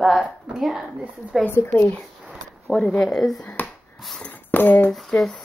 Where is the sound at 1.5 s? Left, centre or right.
Left.